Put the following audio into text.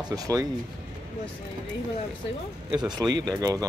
It's a sleeve. What sleeve? You supposed to have a sleeve on? It's a sleeve that goes on.